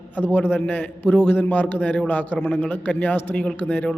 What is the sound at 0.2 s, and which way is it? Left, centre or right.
A man's voice, left.